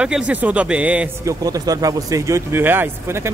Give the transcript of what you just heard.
Aquele sensor do ABS que eu conto a história pra vocês de 8 mil reais? Foi na